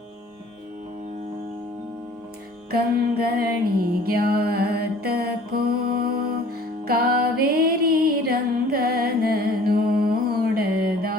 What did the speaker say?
ಕಂಗಣಿಗ್ಯಾತಕೋ ಕಾವೇರಿ ರಂಗನ ನೋಡದ.